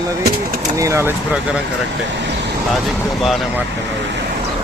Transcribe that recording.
అన్నది నీ నాలెడ్జ్ ప్రకారం కరెక్టే, లాజిక్ బాగానే మాట్లాడినావు.